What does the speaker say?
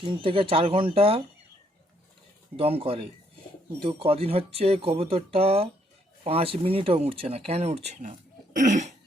3 থেকে 4 ঘন্টা দম করে, কিন্তু কদিন হচ্ছে কবুতরটা 5 মিনিটও উঠছে না। কেন উঠছে না?